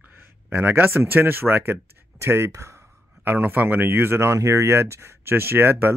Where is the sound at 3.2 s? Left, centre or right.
Right.